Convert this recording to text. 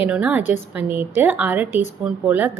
வேணும்னா அட்ஜஸ்ட் பண்ணிவிட்டு அரை டீஸ்பூன் போல்.